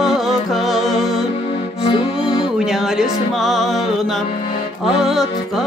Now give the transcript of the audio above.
Sūnelis mano.